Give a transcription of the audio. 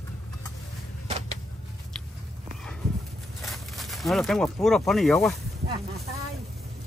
No lo tengo a puro pan y agua.